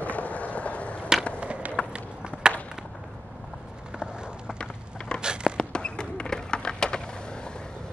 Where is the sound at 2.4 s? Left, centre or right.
Centre.